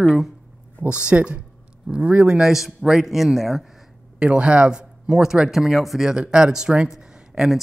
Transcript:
Screw will sit really nice right in there. It'll have more thread coming out for the other added strength, and